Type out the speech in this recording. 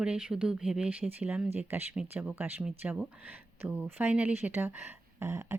ধরে শুধু ভেবে এসেছিলাম যে কাশ্মীর যাব, কাশ্মীর যাব। তো ফাইনালি সেটা।